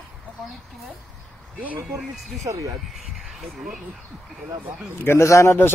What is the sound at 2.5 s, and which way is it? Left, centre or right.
Speech, right.